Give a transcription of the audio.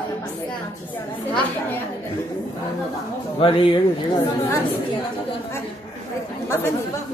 麻烦你。